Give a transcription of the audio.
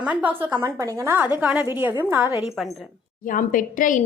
Comment பாக்ஸில் comment பண்ணிங்கன்னா அதுக்கான வீடியோவையும் நான் ரெடி பண்ணுறேன். யாம் பெற்ற.